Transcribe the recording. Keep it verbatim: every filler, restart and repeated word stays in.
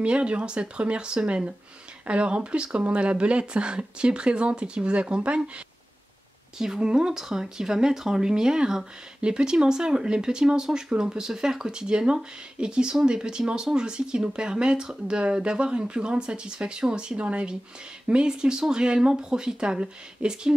Durant cette première semaine. Alors en plus, comme on a la belette qui est présente et qui vous accompagne, qui vous montre, qui va mettre en lumière les petits mensonges, les petits mensonges que l'on peut se faire quotidiennement et qui sont des petits mensonges aussi qui nous permettent d'avoir une plus grande satisfaction aussi dans la vie. Mais est-ce qu'ils sont réellement profitables? Est-ce qu'ils